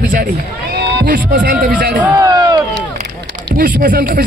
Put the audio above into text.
पछाडि, पुस मसान त पछाडि, पुस मसान त।